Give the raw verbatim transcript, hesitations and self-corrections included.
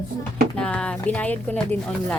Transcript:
Na binayad ko na din online.